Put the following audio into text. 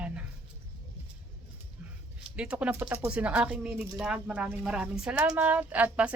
Dito ko na po tapusin ang aking mini vlog. Maraming maraming salamat at.